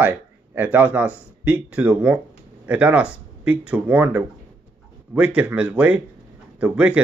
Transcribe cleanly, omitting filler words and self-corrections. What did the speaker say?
If thou dost not speak to warn the wicked from his way, the wicked.